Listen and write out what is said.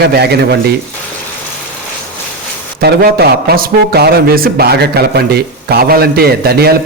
వేగనివ్వండి. తరువాత పసుపు, కారం వేసి బాగా కలపండి. కావాలంటే ధనియాల